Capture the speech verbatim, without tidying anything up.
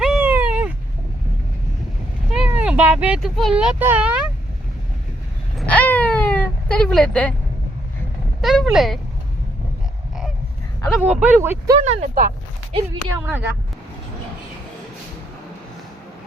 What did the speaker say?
ಬಾಬೆ ಪೊಲ್ಲತ ತೆಲಿಪುಲೆ ತೆಲಿಪುಲೆ ಅಲ್ಲ ಮೊಬೈಲ್ ಒಯ್ತೋಣ ಏನು ವಿಡಿಯೋ ಅವನಾಗ.